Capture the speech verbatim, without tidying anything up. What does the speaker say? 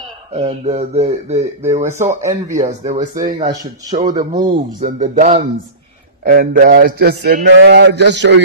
And uh, they, they, they were so envious. They were saying I should show the moves and the dance. And uh, I just said, no, I'll just show you.